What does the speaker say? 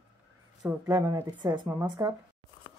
So, gleimer näiteks zuerst mal Maske ab.